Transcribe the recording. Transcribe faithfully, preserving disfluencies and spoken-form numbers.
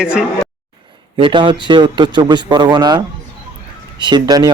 এটা হচ্ছে উত্তর চব্বিশ পরগনা সিডানি।